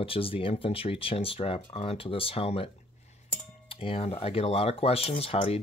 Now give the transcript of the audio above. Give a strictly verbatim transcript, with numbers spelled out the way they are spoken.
Which is the infantry chin strap, onto this helmet. And I get a lot of questions. How do you